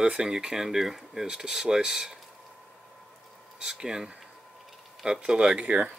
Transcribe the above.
Another thing you can do is to slice skin up the leg here.